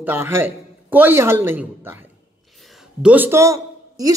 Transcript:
है, कोई हल नहीं होता है। दोस्तों, इस